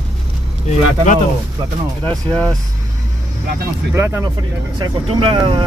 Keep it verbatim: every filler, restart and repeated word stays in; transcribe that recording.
Eh, plátano, plátano. Plátano. Gracias. Plátano frito. Plátano frito. Se acostumbra.